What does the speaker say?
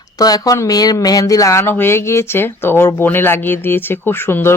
তো এখন মেয়ের মেহেন্দি লাগানো হয়ে গিয়েছে, তো ওর বোনে লাগিয়ে দিয়েছে খুব সুন্দর।